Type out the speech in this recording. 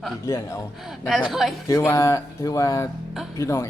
หลีกเลี่ยงเอานะครับ อร่อย ถือว่าพี่น้อง